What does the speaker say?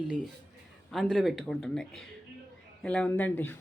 అందులో పెట్టుకుంటున్నాయి. ఎలా ఉందండి?